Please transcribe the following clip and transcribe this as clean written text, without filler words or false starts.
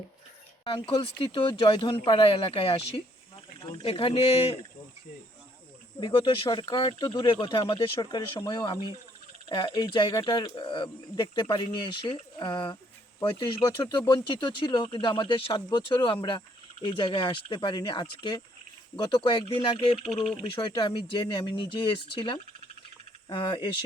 আঙ্খলস্থিত জয়ধনপাড়া এলাকায় আসি। এখানে বিগত সরকার তো দূরে কথা, আমাদের সরকারের সময়ও আমি এই জায়গাটার দেখতে পারিনি এসে। 35 বছর তো বঞ্চিত ছিল, কিন্তু আমাদের 7 বছরও আমরা এই জায়গায় আসতে পারিনি। আজকে গত কয়েকদিন আগে পুরো বিষয়টা আমি জেনে আমি নিজেই এসেছিলাম। এসে।